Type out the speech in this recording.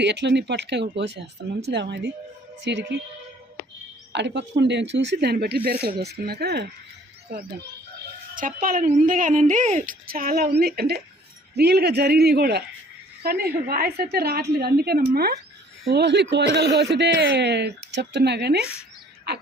ఎట్లా నీ పొట్లకాయ కూడా కోసేస్తాను, ఉంచుదామా ఇది సీడికి. అటు పక్క ఉండే చూసి దాన్ని బట్టి బీరకాయలు కోసుకున్నాక కోద్దాం. చెప్పాలని ఉంది కానండి, చాలా ఉంది, అంటే రియల్గా జరిగినాయి కూడా, కానీ వాయిస్ అయితే రావట్లేదు. అందుకేనమ్మా ఓన్లీ కూరగాయలు కోసేదే చెప్తున్నా కానీ.